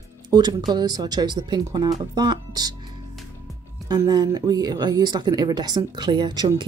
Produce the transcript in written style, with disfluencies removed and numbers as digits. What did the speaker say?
All different colours, so I chose the pink one out of that. And then I used like an iridescent clear chunky